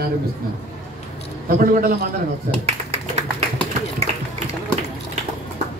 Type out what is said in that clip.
ప్రారంభిస్తున్నారు. తప్పట్లు కొట్టాల అందరం ఒకసారి.